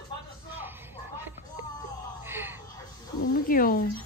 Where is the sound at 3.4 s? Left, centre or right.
Left.